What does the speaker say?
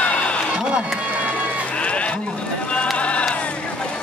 とは。